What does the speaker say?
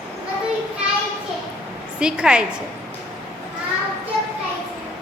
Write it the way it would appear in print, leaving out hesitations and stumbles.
બધું થાય છે. શીખાય છે. હા, ઉપયોગ થાય છે.